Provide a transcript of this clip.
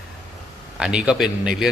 อันนี้ก็เป็นในเรื่อง